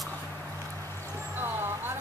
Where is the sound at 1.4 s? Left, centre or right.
Right.